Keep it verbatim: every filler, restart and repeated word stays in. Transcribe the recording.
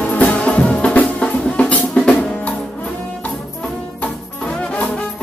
(no speech)